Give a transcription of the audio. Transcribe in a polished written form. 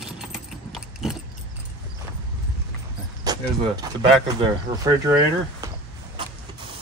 Here's the back of the refrigerator.